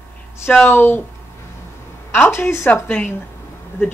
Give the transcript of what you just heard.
So I'll tell you something. The